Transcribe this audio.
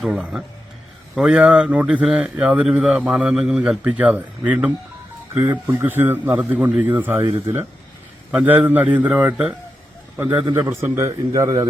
ുള്ളതാണ്. റോയി ആ നോട്ടീസിനെ യാതൊരുവിധ മാനദണ്ഡങ്ങളും കൽപ്പിക്കാതെ വീണ്ടും പുൽകൃഷി നടത്തിക്കൊണ്ടിരിക്കുന്ന സാഹചര്യത്തിൽ പഞ്ചായത്തിൽ നിന്ന് അടിയന്തരമായിട്ട് പഞ്ചായത്തിന്റെ president in charge.